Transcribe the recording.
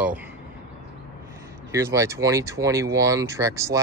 Here's my 2021 Trek